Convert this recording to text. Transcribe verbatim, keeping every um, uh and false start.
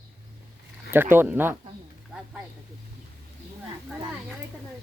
จักต้นเนาะ ไล่ไผ่ก็สิ